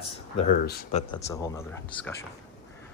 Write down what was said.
The hers, but that's a whole nother discussion.